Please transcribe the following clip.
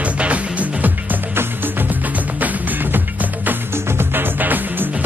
(no speech)